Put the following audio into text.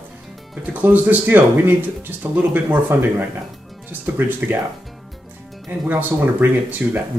But to close this deal, we need just a little bit more funding right now, just to bridge the gap. And we also want to bring it to that